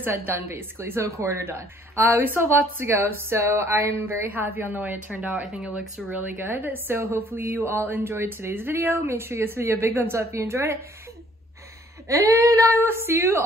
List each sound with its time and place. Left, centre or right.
0.0 s a woman's voice: right
1.0 s speech: right
1.5 s a woman's voice: right
4.3 s a woman's voice: right
5.5 s speech: centre
6.0 s a woman's voice: right
12.1 s a sound: right
12.7 s a woman's voice: right